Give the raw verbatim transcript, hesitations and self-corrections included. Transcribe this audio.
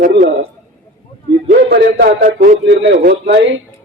ठरलं की जोपर्यंत आता ठोस निर्णय होत नाही.